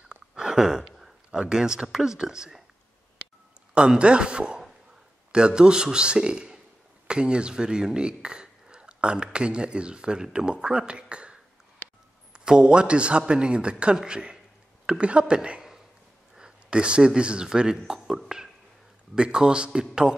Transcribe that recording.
against a presidency. And therefore, there are those who say Kenya is very unique and Kenya is very democratic for what is happening in the country to be happening. They say this is very good because it talks.